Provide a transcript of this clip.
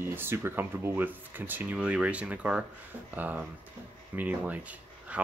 Super comfortable with continually racing the car, meaning like how